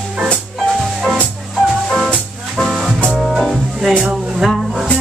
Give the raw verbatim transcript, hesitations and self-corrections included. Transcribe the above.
They all laughed.